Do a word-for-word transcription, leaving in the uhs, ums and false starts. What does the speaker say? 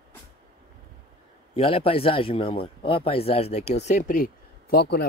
E olha a paisagem, meu amor. Olha a paisagem daqui. Eu sempre foco na